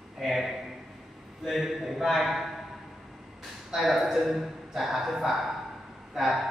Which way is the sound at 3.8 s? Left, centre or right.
Centre.